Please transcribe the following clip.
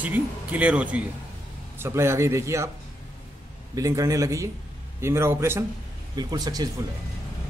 भी क्लियर हो चुकी है, सप्लाई आ गई। देखिए आप बिलिंग करने लगी है। ये मेरा ऑपरेशन बिल्कुल सक्सेसफुल है।